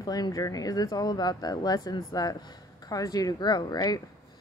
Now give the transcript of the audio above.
Flame journeys. It's all about the lessons that cause you to grow, right?